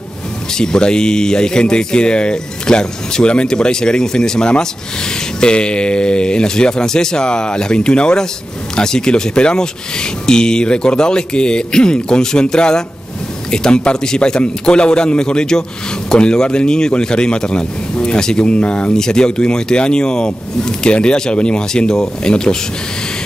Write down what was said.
Si por ahí hay gente que quiere, claro, seguramente por ahí se agrega un fin de semana más, en la Sociedad Francesa a las 21 horas, así que los esperamos y recordarles que con su entrada están participando, están colaborando, mejor dicho, con el Hogar del Niño y con el Jardín Maternal. Así que una iniciativa que tuvimos este año, que en realidad ya lo venimos haciendo en otros